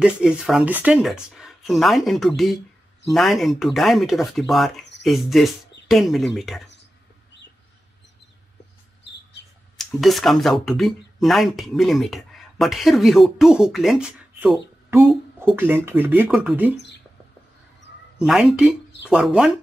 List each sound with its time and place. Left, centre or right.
0.0 s speech: centre
9.8 s speech: centre
18.2 s speech: centre